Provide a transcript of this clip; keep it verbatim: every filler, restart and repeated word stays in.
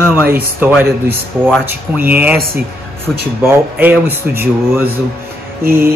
Ama a história do esporte, conhece futebol, é um estudioso. E